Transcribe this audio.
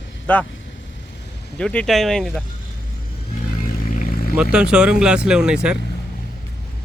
దా, duty time అయింది దా. మొత్తం showroom గ్లాసులే ఉన్నాయి సార్.